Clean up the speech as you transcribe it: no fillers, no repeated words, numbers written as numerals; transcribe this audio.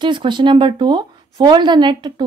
Is question number 2. Fold the net to